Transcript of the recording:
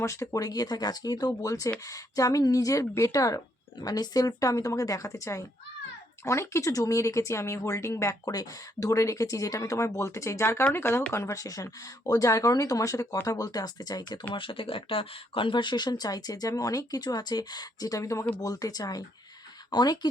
সাথে করে গিয়ে থাকে। আজকে কিন্তু ও বলছে যে আমি নিজের বেটার মানে সেলফটা আমি তোমাকে দেখাতে চাই। অনেক কিছু জমিয়ে রেখেছি আমি, হোল্ডিং ব্যাক করে ধরে রেখেছি, যেটা আমি তোমায় বলতে চাই। যার কারণে দেখো কনভারসেশন, ও যার কারণেই তোমার সাথে কথা বলতে আসতে চাইছে, তোমার সাথে একটা কনভারসেশন চাইছে যে আমি অনেক কিছু আছে যেটা আমি তোমাকে বলতে চাই, অনেক কিছু।